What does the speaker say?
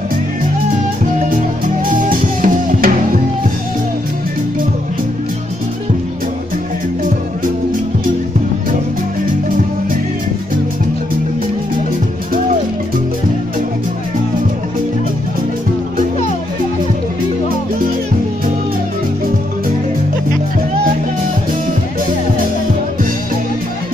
(no speech)